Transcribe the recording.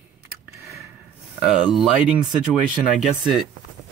Lighting situation, I guess it.